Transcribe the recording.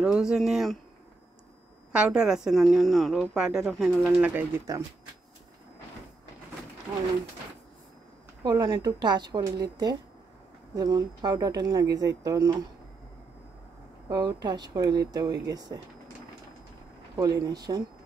ও যেনে পাউডার আছে না নি অনো, ও পাউডার ওখানে ওলান লাগাই দিতাম। ওলান একটু টাচ করি লিতে, যেমন পাউডারটা লাগি যাইতো ন, ও টাচ করি লিতে অই গেছে পলিনেশন।